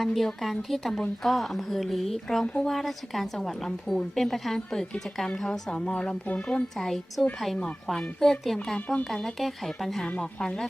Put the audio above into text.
วันเดียวกันที่ตำบลก้อ อำเภอลี้ รองผู้ว่าราชการจังหวัดลำพูน เป็นประธานเปิดกิจกรรมทสม.ลำพูนร่วมใจ สู้ภัยหมอกควัน เพื่อเตรียมการป้องกันและแก้ไขปัญหาหมอกควันและ